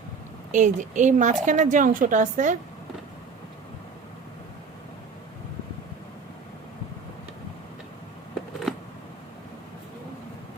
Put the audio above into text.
এই যে এই মাঝখানের যে অংশটা আছে,